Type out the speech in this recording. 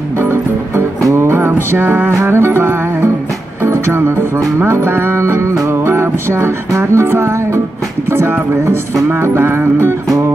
Oh, I wish I hadn't fired the drummer from my band. Oh, I wish I hadn't fired the guitarist from my band. Oh,